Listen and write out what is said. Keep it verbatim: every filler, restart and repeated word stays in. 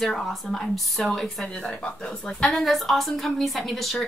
They're awesome. I'm so excited that I bought those. Like, and then this awesome company sent me this shirt.